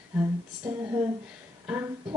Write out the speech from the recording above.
And Stern and